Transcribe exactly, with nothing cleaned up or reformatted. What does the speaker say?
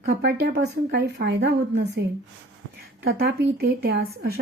खपाट्यापासून काही फायदा होत नसेल, तथापि ते त्यास अशा.